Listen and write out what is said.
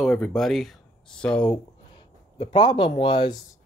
Hello everybody. So the problem was